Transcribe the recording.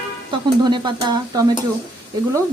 তখন ধনেপাতা, টমেটো এগুলো।